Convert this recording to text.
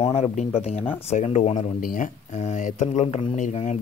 Owner அப்படின்னு பார்த்தீங்கன்னா second owner வண்டிங்க. எத்தனை கிலோமீட்டர் ரன் பண்ணியிருக்காங்க?